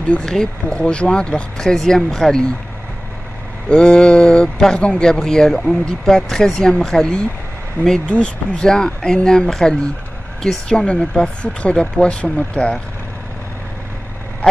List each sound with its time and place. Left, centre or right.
0.1 s speech: centre
3.6 s speech: centre